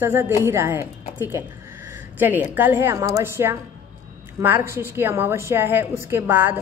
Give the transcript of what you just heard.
सज़ा दे ही रहा है, ठीक है। चलिए, कल है अमावस्या, मार्गशीर्ष की अमावस्या है। उसके बाद